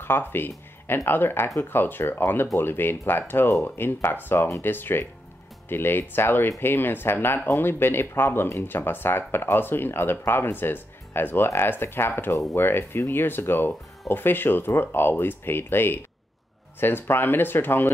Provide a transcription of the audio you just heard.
Coffee, and other agriculture on the Bolaven Plateau in Paksong District. Delayed salary payments have not only been a problem in Champasak but also in other provinces, as well as the capital, where a few years ago, officials were always paid late. Since Prime Minister Thongloun